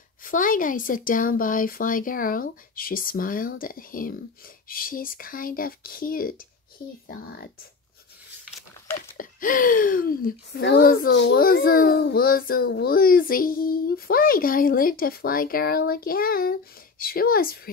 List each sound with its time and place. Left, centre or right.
0.2 s speech: left
9.1 s speech: left